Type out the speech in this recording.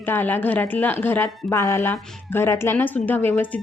आला. घरात बाळाला, घरातल्यांनासुद्धा व्यवस्थित.